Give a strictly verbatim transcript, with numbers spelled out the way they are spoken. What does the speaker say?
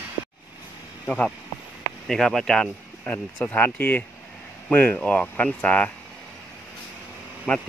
เนาะครับ นี่ครับอาจารย์อันสถานที่ มือออกพรรษา มา